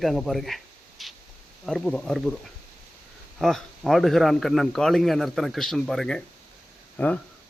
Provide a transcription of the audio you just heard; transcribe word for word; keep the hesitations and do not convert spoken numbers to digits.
இருக்காங்க பாருங்க. அற்புதம், அற்புதம். ஆ, ஆடுகிறான் கண்ணன், காளிங்க நர்த்தன கிருஷ்ணன் பாருங்க. ஆ.